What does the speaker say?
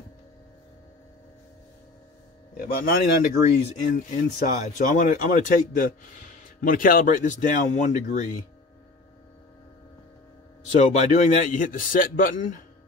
Yeah, about 99 degrees inside. So I'm gonna calibrate this down 1 degree. So by doing that, you hit the set button.